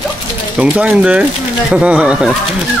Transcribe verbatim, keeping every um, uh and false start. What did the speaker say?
영상인데?